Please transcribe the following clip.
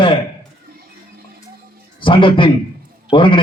சங்கத்தின் ஒருங்கிணை.